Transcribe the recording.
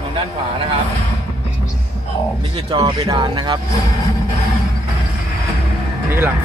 มองด้านขวานะครับ นี่คือจอเพดานนะครับ นี่คือหลัง